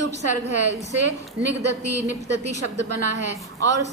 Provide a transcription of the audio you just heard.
उपसर्ग है, इसे निगदति निपतति शब्द बना है। और।